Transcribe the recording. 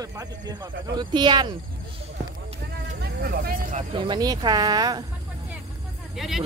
จุดเทียน นี่มานี่ครับ